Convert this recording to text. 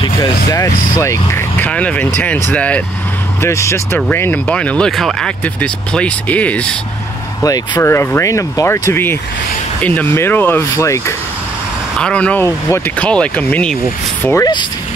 Because that's like kind of intense that there's just a random bar, and look how active this place is. Like, for a random bar to be in the middle of, like, I don't know what to call, like a mini forest?